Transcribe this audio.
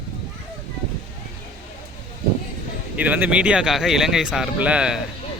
இது வந்து மீடியாக்காக இலங்கை சார்பில்.